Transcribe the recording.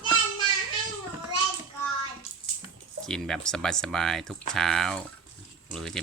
กินแบบสบายๆทุกเช้า หรือจะ